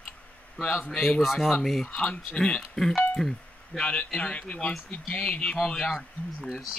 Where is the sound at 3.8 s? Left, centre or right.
Left.